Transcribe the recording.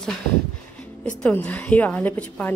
यस्तो हुन्छ। यो हालेपछि पानी।